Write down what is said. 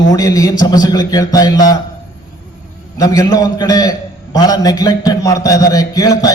ಓಣಿಯಲ್ಲಿ ಏನ್ ಸಮಸ್ಯೆಗಳು ಕೇಳ್ತಾ ಇಲ್ಲ, ನಮ್ಗೆಲ್ಲೋ ಒಂದ್ ಕಡೆ ಬಹಳ ನೆಗ್ಲೆಕ್ಟೆಡ್ ಮಾಡ್ತಾ ಇದ್ದಾರೆ, ಕೇಳ್ತಾ.